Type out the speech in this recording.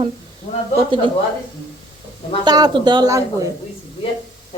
তা তো দেওয়া লাগবে।